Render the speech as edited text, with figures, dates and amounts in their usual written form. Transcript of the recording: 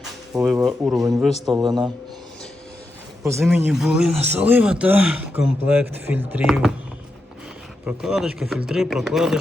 Олива уровень виставлена. По заміні були олива та комплект фільтрів. Прокладочка, фільтри, прокладочка.